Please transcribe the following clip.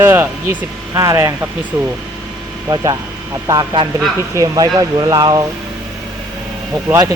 25 แรงครับมิซู ก็จะอัตราการผลิตที่เคลมไว้ก็อยู่ราวๆ600ถึง